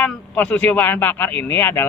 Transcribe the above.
Konsumsi bahan bakar ini adalah